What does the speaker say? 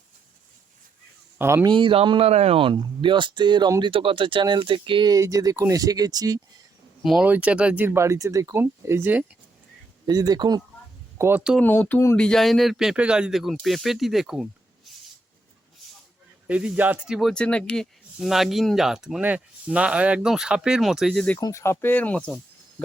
আমি রামনারায়ণ, গৃহস্থের অমৃতকথা চ্যানেল থেকে এই যে দেখুন এসে গেছি মলয় চ্যাটার্জির বাড়িতে। দেখুন এই যে দেখুন কত নতুন ডিজাইনের পেঁপে গাছ, দেখুন পেঁপেটি দেখুন। এটি জাতটি বলছে নাকি নাগিন জাত, মানে না একদম সাপের মতো। এই যে দেখুন সাপের মতন।